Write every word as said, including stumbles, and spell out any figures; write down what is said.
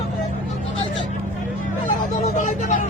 চালাইতে পারে।